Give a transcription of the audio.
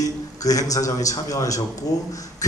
그 행사장에 참여하셨고.